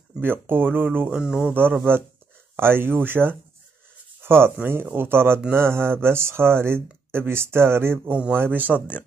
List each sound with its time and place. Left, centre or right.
0.2 s speech: right
1.0 s speech: centre
1.4 s speech: right
4.2 s a sound: right
4.9 s speech: right
8.3 s speech: right